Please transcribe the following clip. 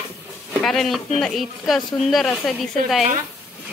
कारण इतकं सुंदर असं दिसत आहे.